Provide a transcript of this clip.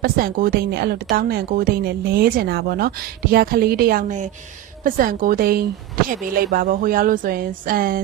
ပိုက်ဆံ9သိန်းနဲ့အဲ့လို1000တန်9သိန်းနဲ့လဲချင်တာပေါ့နော်။ဒီကကလေးတယောက်နဲ့ပိုက်ဆံ9သိန်းထည့်ပေးလိုက်ပါပေါ့။ဟိုရောက်လို့ဆိုရင်စံ။